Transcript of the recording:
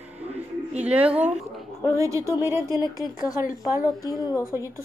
Y luego, gentito, miren, tiene que encajar el palo aquí en los hoyitos.